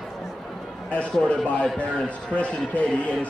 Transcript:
Escorted by parents Chris and Katie and